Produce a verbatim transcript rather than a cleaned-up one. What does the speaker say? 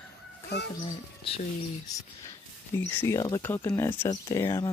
Coconut trees. Do you see all the coconuts up there? I don't